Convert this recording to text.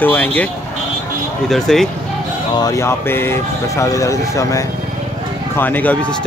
हुए आएंगे इधर से ही। और यहाँ पे प्रसाद वगैरह का सिस्टम है, खाने का भी सिस्टम।